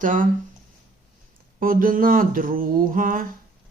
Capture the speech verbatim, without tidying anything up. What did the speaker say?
Одна друга.